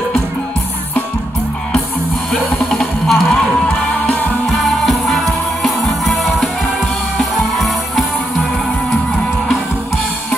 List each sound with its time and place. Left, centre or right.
2.7 s music: centre
3.6 s music: left
4.5 s music: centre
7.5 s music: centre